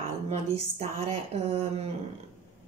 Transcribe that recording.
Calma, di stare.